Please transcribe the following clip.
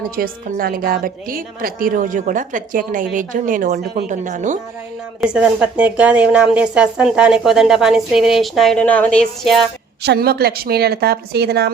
చేసుకున్నాను కాబట్టి ప్రతిరోజు కూడా ప్రత్యేక నైవేద్యం నేను వండుకుంటున్నాను. పత్ని దేవనామదేశ సంతాన కోదండపాణి శ్రీ వీరేష్ నాయుడు నామదేశ్య షణ్ముఖ లక్ష్మీ లలిత ప్రసీదనామ.